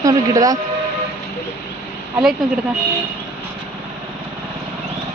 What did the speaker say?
ನೋಡ್ರಿ ಗಿಡದಾಗ, ಅಲ್ಲೈತೆ ನೋಡಿ ಗಿಡದಾಗ.